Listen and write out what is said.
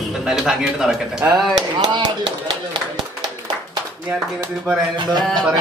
എന്തായാലും ഭംഗിയായിട്ട് നടക്കട്ടെ. ഇനി ആർക്കെങ്കിലും പറയാനുണ്ടോ?